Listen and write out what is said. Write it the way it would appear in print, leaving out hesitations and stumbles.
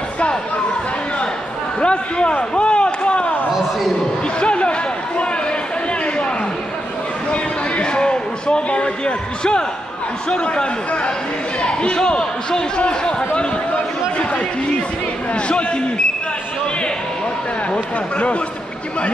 Встал. Раз, два, вот, два. Еще, Леша. Ушел, ушел, молодец. Еще, еще руками. Ушел, ушел, ушел, ушел. Оттяни. Сука, оттяни. Еще оттяни. Вот так, Леш.